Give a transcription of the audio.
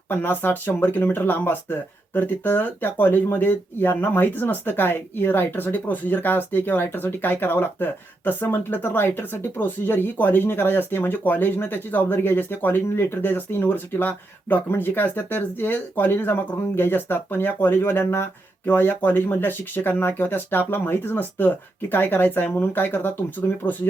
50, 60, 100 kilometre लांब असतं. तर तिथं त्या कॉलेजमध्ये यांना माहीतच नसतं काय रायटरसाठी प्रोसिजर काय असते किंवा रायटरसाठी काय करावं लागतं. तसं म्हटलं तर रायटरसाठी प्रोसिजर ही कॉलेजने करायची असते, म्हणजे कॉलेजनं त्याची जबाबदारी घ्यायची असते. कॉलेजने लेटर द्यायचं असते युनिव्हर्सिटीला, डॉक्युमेंट जे काय असतात तर ते कॉलेजने जमा करून घ्यायचे असतात. पण या कॉलेजवाल्यांना किंवा या कॉलेजमधल्या शिक्षकांना किंवा त्या स्टाफला माहीतच नसतं की काय करायचं आहे. म्हणून काय करतात, तुमचं तुम्ही प्रोसिजर.